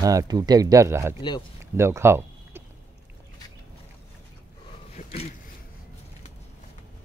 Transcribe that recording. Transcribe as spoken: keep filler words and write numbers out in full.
हाँ, टूटे के डर रहा। लो। लो खाओ।